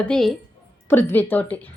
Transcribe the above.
అది పృథ్వీతోటి.